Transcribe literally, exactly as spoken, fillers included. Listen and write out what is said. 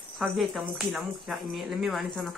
Salvietta, mucchina, mucchina, mie, le mie mani sono.